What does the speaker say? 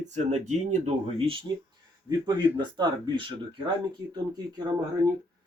Це надійні, довговічні. Відповідно, Стар більше до кераміки, тонкий керамограніт.